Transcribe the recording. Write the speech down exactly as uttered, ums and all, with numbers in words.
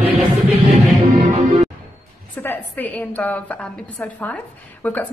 So that's the end of um, episode five. We've got some